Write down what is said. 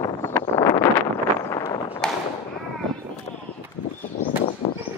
(no speech)